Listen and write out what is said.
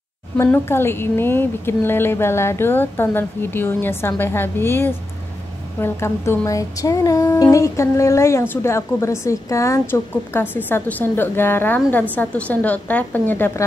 Menu kali ini bikin lele balado, tonton videonya sampai habis. Welcome to my channel. Ini ikan lele yang sudah aku bersihkan, cukup kasih 1 sendok garam dan 1 sendok teh penyedap.